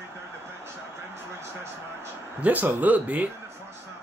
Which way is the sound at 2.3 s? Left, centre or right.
Right.